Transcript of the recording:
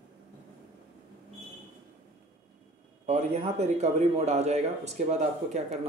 और यहाँ पे रिकवरी मोड आ जाएगा। उसके बाद आपको क्या करना।